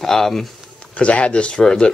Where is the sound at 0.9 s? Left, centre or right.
Left.